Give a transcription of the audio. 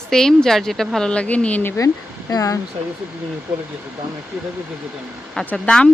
Same, যার যেটা ভালো লাগে নিয়ে নেবেন। আচ্ছা, দাম।